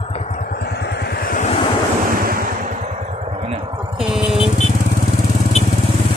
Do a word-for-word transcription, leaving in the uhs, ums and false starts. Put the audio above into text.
Okay na. Okay.